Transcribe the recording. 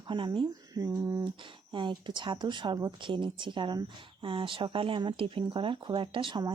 এখন আমি একটু ছাতুর শরবত খেয়ে নিচ্ছি, কারণ সকালে আমার টিফিন করার খুব একটা সময়।